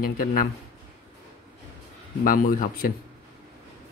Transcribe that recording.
Nhân cho 5, 30 học sinh.